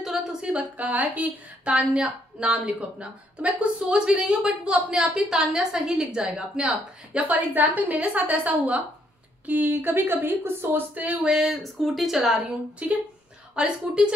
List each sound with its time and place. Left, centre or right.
0.0 s a sound: centre
0.4 s a sound: centre
0.7 s a woman's voice: right; by 6.7 s centre
7.2 s a woman's voice: right
9.5 s speech: right
11.2 s speech: centre
12.8 s a woman's voice: right